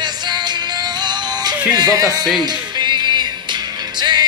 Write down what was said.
XJ6.